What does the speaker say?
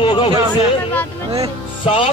होगा वैसे। 7।